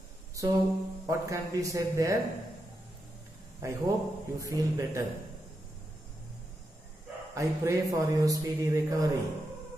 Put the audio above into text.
So what can be said there? I hope you feel better. I pray for your speedy recovery.